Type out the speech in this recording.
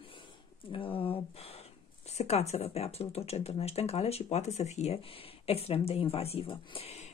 Se cațără pe absolut tot ce întâlnește în cale și poate să fie extrem de invazivă.